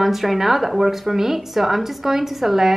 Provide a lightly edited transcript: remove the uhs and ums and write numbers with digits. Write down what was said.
Right now that works for me. So I'm just going to select.